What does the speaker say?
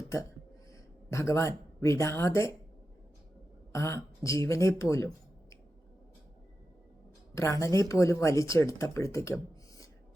ഭഗവാൻ വിടാതെ ആ ജീവനെ പോലും പ്രാണനെ പോലും വലിച്ചെടുത്തപ്പോഴത്തേക്കും.